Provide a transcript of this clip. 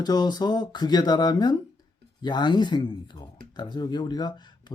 져서 극에 달하면 양이 생기고, 따라서 여기에 우리가.